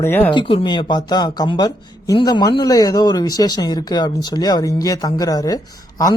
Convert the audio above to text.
புத்தி கூர்மையை பார்த்தா கம்பர் இந்த மண்ணுல ஏதோ ஒரு விசேஷம் இருக்கு அப்படின்னு சொல்லி அவர் இங்கேயே தங்குறாரு.